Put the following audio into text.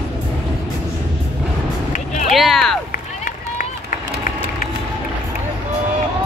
Yeah.